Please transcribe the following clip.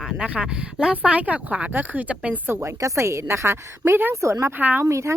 นะคะ และซ้ายกับขวาก็คือจะเป็นสวนเกษตรนะคะ มีทั้งสวนมะพร้าวมีทั้ง